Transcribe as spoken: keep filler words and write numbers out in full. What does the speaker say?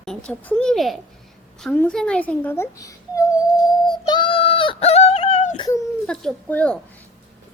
저 풍이를 방생할 생각은 요만큼밖에 없고요.